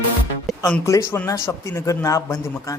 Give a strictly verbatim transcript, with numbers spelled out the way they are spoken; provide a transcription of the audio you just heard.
અંકલેશ્વરના શક્તિનગરના બંધ મકાન.